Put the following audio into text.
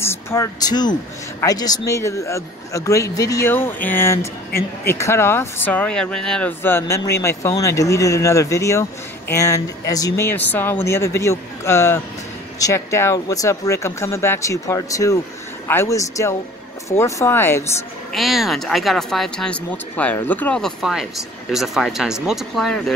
This is part two. I just made a great video and it cut off. Sorry, I ran out of memory in my phone. I deleted another video. And as you may have saw when the other video checked out, what's up, Rick? I'm coming back to you, part two. I was dealt 4 fives and I got a 5 times multiplier. Look at all the fives. There's a 5 times multiplier.